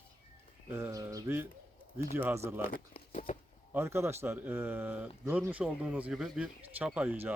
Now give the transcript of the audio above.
Bir video hazırladık. Arkadaşlar, görmüş olduğunuz gibi bir çapa icadı.